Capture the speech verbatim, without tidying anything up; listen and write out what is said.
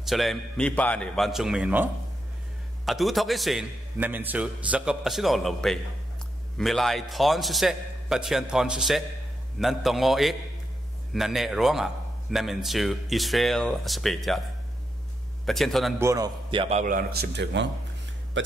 Cule mipa nih vancungmi in maw, atu thawk ihsin na min cu Jacob a si nawn lo pei. Milai thawn siseh, Pathian thawn siseh, nan tong aw i na neh ruangah na min cu Israel a si pei, tiah a ti. Pathian thawn nan buan aw, tiah Bible ah an rak sim ṭheu maw?